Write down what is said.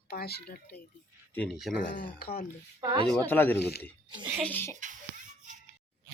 పాసినట్టు ఇది. దీని చిన్నదాని. కాళ్ళు. అది ఒత్తలా తిరుగుద్ది.